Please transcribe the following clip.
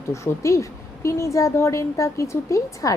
সতীশ, তিনি যা ধরেন তা কিছুতেই ছাড়েন।